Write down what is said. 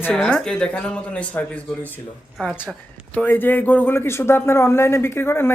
ছিল না? আজকে দেখানোর মতন এই 6 পিস গরুই ছিল। আচ্ছা, তো এই যে এই গরুগুলো কি শুধু আপনারা অনলাইনে বিক্রি করেন?